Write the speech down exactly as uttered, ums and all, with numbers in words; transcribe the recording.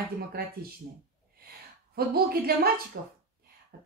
Демократичные. Футболки для мальчиков.